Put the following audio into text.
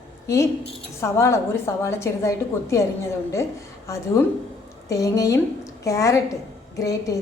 ഈ സവാള, ഒരു സവാള ചെറുതായിട്ട് കൊത്തി അരിഞ്ഞതുണ്ട്, അതും തേങ്ങയും ക്യാരറ്റ് ഗ്രേറ്റ്.